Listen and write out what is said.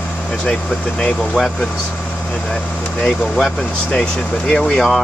as they put the naval weapons in the naval weapons station. But here we are.